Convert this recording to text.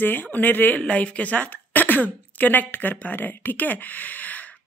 हैं उन्हें real life के साथ कनेक्ट कर पा रहा है, ठीक है।